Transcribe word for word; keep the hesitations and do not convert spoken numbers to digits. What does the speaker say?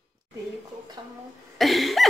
Det är ju cool.